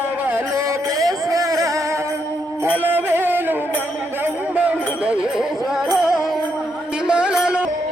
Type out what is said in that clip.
Lokeshwara Alivelu Mangamma హృదయేశ్వర. మనలు.